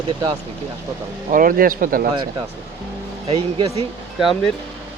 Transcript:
এটা আছে কি হাসপাতাল, অরদি হাসপাতাল। আচ্ছা, একটা আছে। এই গেছি তো আমাদের।